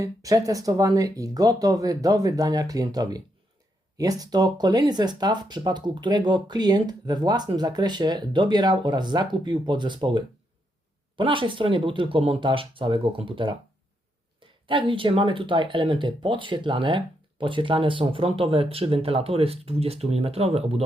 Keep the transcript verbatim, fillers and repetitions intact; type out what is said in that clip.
Przetestowany i gotowy do wydania klientowi. Jest to kolejny zestaw, w przypadku którego klient we własnym zakresie dobierał oraz zakupił podzespoły. Po naszej stronie był tylko montaż całego komputera. Tak jak widzicie, mamy tutaj elementy podświetlane. Podświetlane są frontowe trzy wentylatory sto dwadzieścia milimetrów.